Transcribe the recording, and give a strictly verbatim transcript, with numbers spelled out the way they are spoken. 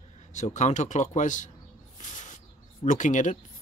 So counterclockwise, looking at it.